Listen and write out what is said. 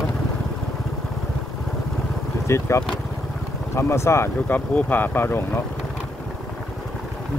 ຢູ່ຕິດກັບທຳມະຊາດ ຢູ່ກັບພູຜາປ່າດົງເນາະ.